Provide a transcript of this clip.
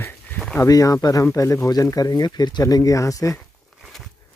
अभी यहाँ पर हम पहले भोजन करेंगे, फिर चलेंगे यहाँ से।